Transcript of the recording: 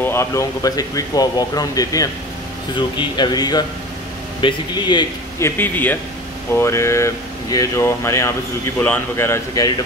आप लोगों को बस एक quick walk round देते हैं सुजुकी एवरी का। बेसिकली ये एक APV है और ये जो हमारे यहाँ पे सुजुकी बोलान वगैरह जैसे कैरी।